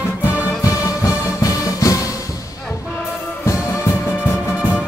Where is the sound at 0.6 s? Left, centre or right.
Left.